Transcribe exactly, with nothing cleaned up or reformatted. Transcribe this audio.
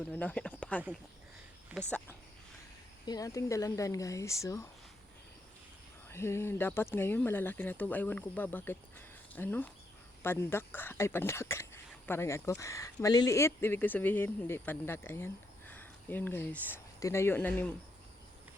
Na namin ang pangit. Basa. Yan ating dalandan, guys. So, eh, dapat ngayon malalaki na to. Aywan ko ba bakit ano? Pandak. Ay, pandak. Parang ako. Maliliit, ibig ko sabihin. Hindi pandak. Ayan. Yun, guys. Tinayo na ni.